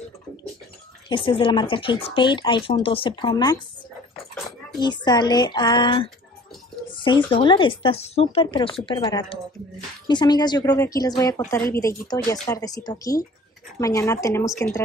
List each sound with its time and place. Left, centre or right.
1.0 s a woman's voice: centre
4.7 s a woman's voice: centre
7.1 s a woman's voice: centre